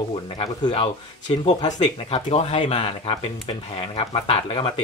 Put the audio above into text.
หุ่นนะครับก็คือเอาชิ้นพวกพลาสติกนะครับที่เขาให้มานะครับเป็นแผงนะครับมาตัดแล้วก็มาติด